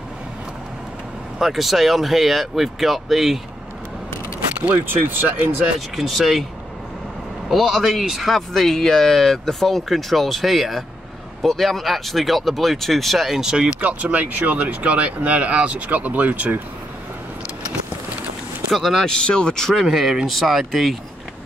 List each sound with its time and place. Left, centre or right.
1.4 s a man's voice: centre
4.6 s speech: right
4.8 s speech: right
5.9 s a man's voice: centre
7.4 s a man's voice: centre
13.7 s speech: right
18.7 s a man's voice: centre
19.0 s speech: centre
19.7 s a man's voice: centre